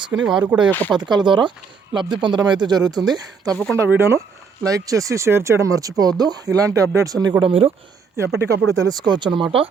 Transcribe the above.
వారు కూడా ఈ యొక్క పథకాల ద్వారా లబ్ధి పొందడం అయితే జరుగుతుంది. తప్పకుండా వీడియోను లైక్ చేసి షేర్ చేయడం మర్చిపోవద్దు. ఇలాంటి అప్డేట్స్ అన్నీ కూడా మీరు ఎప్పటికప్పుడు తెలుసుకోవచ్చు అనమాట.